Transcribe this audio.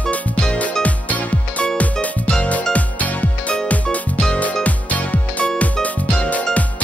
(no speech)